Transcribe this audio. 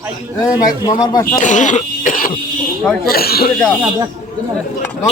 এই মামার বাসা 630 টাকা।